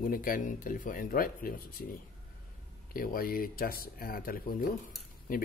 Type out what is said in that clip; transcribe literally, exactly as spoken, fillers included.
Menggunakan telefon Android boleh masuk sini. Okey, wire charge uh, telefon tu. Ni.